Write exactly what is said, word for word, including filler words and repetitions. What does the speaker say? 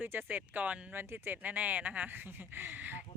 คือจะเสร็จก่อนวันที่เจ็ดแน่ๆนะคะ